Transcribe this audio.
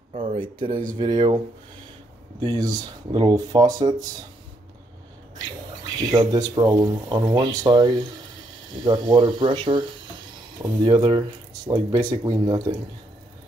Alright, today's video, these little faucets, you got this problem. On one side, you got water pressure, on the other, it's like basically nothing.